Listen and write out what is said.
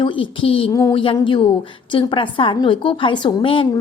ดูอีกทีงูยังอยู่ จึงประสานหน่วยกู้ภัยสูงเม่น